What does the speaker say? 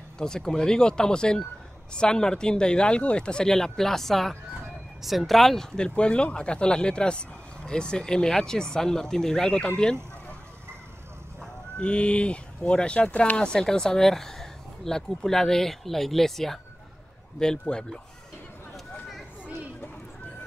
Entonces, como les digo, estamos en San Martín de Hidalgo. Esta sería la plaza central del pueblo. Acá están las letras SMH, San Martín de Hidalgo también. Y por allá atrás se alcanza a ver la cúpula de la iglesia del pueblo.